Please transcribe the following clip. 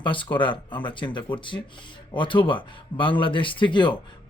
করার আমরা চিন্তা করছি, অথবা বাংলাদেশ থেকেও।